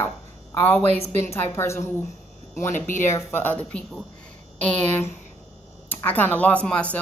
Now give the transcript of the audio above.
I always been the type of person who want to be there for other people. And I kind of lost myself.